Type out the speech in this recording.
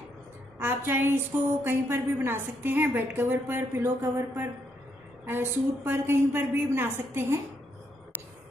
आप चाहें इसको कहीं पर भी बना सकते हैं, बेड कवर पर, पिलो कवर पर, सूट पर, कहीं पर भी बना सकते हैं।